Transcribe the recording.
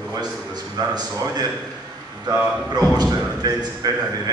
Zadovoljstvo da smo danas ovdje, da upravo ovo što je ravnateljica Perjan.